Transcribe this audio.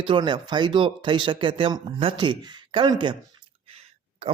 મિત્રોને ફાયદો થઈ શકે તેમ નથી, કારણ કે.